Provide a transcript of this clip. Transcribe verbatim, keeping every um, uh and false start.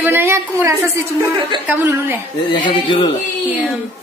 Sebenarnya aku merasa sih, cuma kamu dulu deh. Ya, yang cantik dulu lah. Iya.